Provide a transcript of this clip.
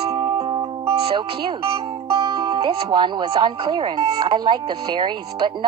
So cute. This one was on clearance. I like the fairies, but